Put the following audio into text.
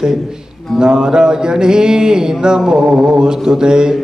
नारायणी नमोस्तुते।